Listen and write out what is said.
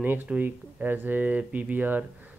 Next week as a PVR.